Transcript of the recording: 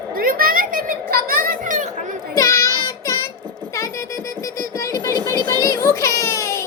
눈 빨간색이니까 빨간색으로 가면 돼. 따따따따따따 빨리 빨리 빨리 빨리 오케이.